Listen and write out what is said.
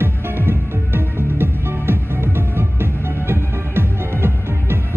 (no speech)